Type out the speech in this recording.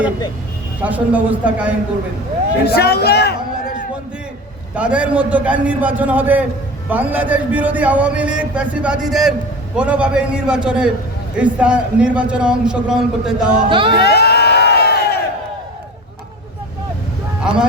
শাসন ব্যবস্থা কায়েম করবেন। বাংলাদেশপন্থী তাদের মধ্যকার নির্বাচন হবে। বাংলাদেশ বিরোধী আওয়ামী লীগ ফ্যাসিবাদীদের কোনোভাবেই নির্বাচনে অংশগ্রহণ করতে দেওয়া হবে।